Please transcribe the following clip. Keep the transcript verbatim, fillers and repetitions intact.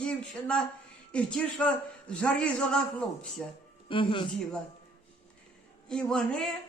Дівчина, і ті, що зарізала хлопця, і з'їла. І вони.